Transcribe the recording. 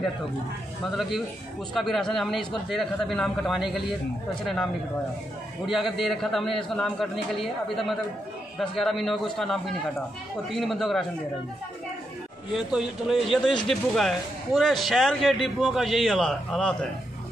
Death होगी, मतलब कि उसका भी राशन हमने इसको दे रखा था अभी नाम कटवाने के लिए, तो इसने नाम नहीं कटवाया। गुड़िया का दे रखा था हमने इसको नाम कटने के लिए, अभी तक मतलब 10-11 महीने हो गए उसका नाम भी नहीं कटा। वो 3 बंदों का राशन दे रही है। ये तो चलो, ये तो इस डिपो का है, पूरे शहर के डिपुओं का यही हालात है।